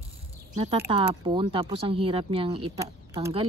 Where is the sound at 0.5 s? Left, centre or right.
Centre.